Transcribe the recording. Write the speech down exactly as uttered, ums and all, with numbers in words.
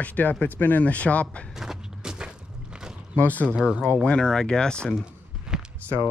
Washed up. It's been in the shop most of her all winter, I guess, and so.